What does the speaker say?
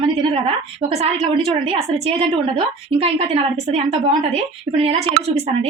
మంది తినరు కదా, ఒకసారి ఇట్లా వండి చూడండి, అసలు చేదంటూ ఉండదు, ఇంకా ఇంకా తినాలనిపిస్తుంది, అంత బాగుంటుంది. ఇప్పుడు నేను ఎలా చేయాలో చూపిస్తానండి.